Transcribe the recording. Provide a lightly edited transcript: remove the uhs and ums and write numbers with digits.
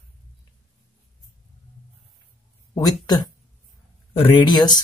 With radius.